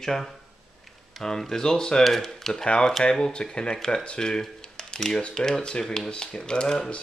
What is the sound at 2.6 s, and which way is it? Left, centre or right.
Speech, left.